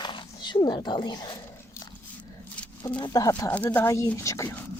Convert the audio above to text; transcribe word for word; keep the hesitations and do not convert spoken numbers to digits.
Şunları da alayım. Bunlar daha taze, daha yeni çıkıyor.